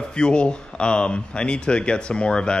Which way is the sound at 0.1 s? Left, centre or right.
Left.